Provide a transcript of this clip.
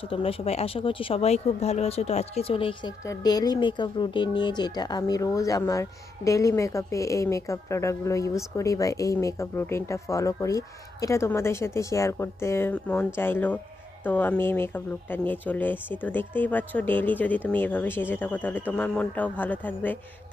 তোমরা সবাই আশা করছি সবাই খুব ভালো আছো। তো আজকে চলে এসেছি একটা daily makeup routine নিয়ে, যেটা আমি রোজ আমার ডেলি মেকআপে এই মেকআপ প্রোডাক্টগুলো ইউজ করি বা এই মেকআপ রুটিনটা ফলো করি। এটা তোমাদের সাথে শেয়ার করতে মন চাইলো, তো আমি এই মেকআপ লুকটা নিয়ে চলে এসেছি। তো দেখতেই পাচ্ছ, ডেলি যদি তুমি এভাবে সেজে থাকো তাহলে তোমার মনটাও ভালো থাকবে।